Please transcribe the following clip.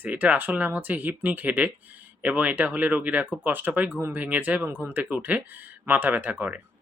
এটার আসল নাম হচ্ছে হিপনিক হেডেক এবং এটা হলে রোগীরা খুব কষ্ট পায়, ঘুম ভেঙে যায় এবং ঘুম থেকে উঠে মাথা ব্যথা করে।